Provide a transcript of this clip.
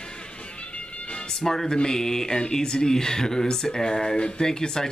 Smarter than me and easy to use. And thank you,